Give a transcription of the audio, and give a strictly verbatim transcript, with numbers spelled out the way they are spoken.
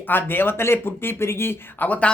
ఆ దేవతలే పుట్టి పెరిగి అవతార.